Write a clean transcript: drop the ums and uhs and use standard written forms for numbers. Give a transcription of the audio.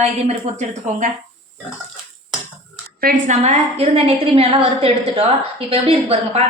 இதே மாதிரி பொரிச்சு எடுத்துக்கோங்க. ஃப்ரெண்ட்ஸ், நம்ம இருந்த நெத்திலி மீனெல்லாம் வறுத்து எடுத்துட்டோம். இப்போ எப்படி இருக்கு பாருங்கப்பா.